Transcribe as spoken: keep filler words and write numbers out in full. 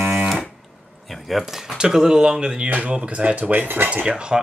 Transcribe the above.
Here we go. Took a little longer than usual because I had to wait for it to get hot.